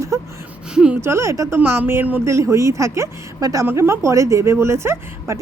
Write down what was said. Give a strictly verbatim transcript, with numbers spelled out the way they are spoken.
চলো, এটা তো মা মেয়ের মধ্যে হয়েই থাকে, বাট আমাকে মা পরে দেবে বলেছে, বাট।